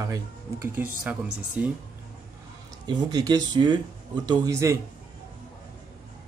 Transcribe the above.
Vous cliquez sur ça comme ceci. Et vous cliquez sur autoriser.